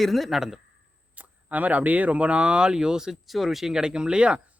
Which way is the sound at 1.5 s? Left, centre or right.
Right.